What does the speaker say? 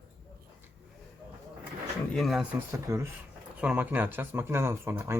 Şimdi yeni lensimizi takıyoruz. Sonra makine açacağız. Makineden sonra aynı